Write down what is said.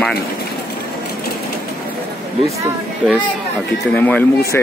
Mano. Listo, entonces aquí tenemos el museo.